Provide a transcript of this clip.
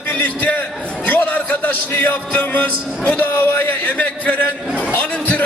Birlikte yol arkadaşlığı yaptığımız, bu davaya emek veren alın.